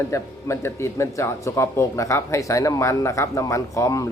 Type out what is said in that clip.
มันจะติดมันจะสกปรกนะครับ ให้ใส่น้ำมันนะครับ น้ำมันคอม